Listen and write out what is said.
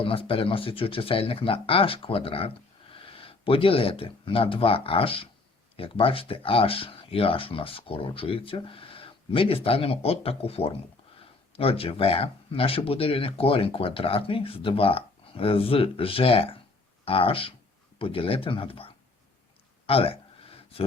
У нас переноситься чисельник на h квадрат, поділити на 2h. Як бачите, h і h у нас скорочуються. Ми дістанемо от таку формулу. Отже, V наше буде рівне корінь квадратний з 2 з GH поділити на 2. Але